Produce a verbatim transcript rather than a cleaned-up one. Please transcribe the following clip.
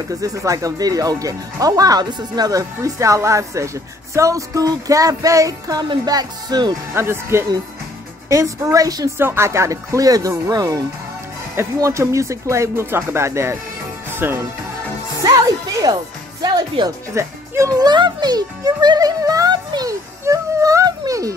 Because this is like a video game. Oh, wow, this is another freestyle live session. Soul School Cafe coming back soon. I'm just getting inspiration, so I got to clear the room. If you want your music played, we'll talk about that soon. Sally Fields. Sally Fields. She said, you love me. You really love me. You love me.